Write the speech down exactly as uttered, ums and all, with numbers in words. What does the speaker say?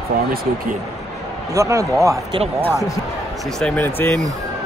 Primary school kid. You got no life. Get a life. sixteen minutes in.